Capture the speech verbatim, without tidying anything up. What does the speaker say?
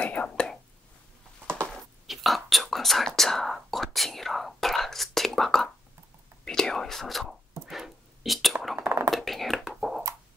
레이어인데 이 앞쪽은 살짝 코팅이랑 플라스틱 마감이 되어 있어서 이쪽으로 한번 tapping해보고.